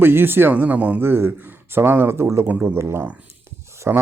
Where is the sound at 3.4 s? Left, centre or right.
Right.